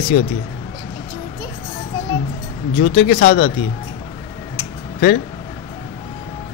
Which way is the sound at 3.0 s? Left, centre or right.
Left.